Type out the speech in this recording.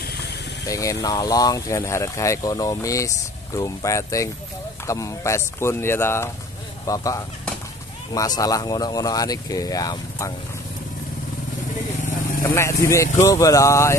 Pengen nolong dengan harga ekonomis, dompete kempes pun ya ta. Pokok masalah ngono-ngonoane gampang. Kena dinego bala.